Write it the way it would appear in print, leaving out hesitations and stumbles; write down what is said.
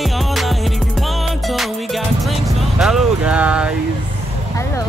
All night if you want to, we got drinks on. Hello guys. Halo.